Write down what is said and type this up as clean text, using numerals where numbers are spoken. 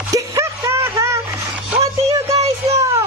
What do you guys know?